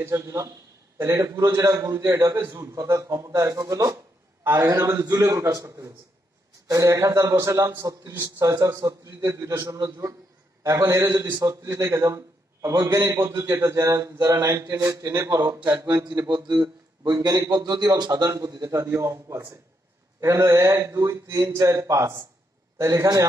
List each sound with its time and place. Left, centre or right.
0.0 s a man's voice: right
16.3 s a man's voice: right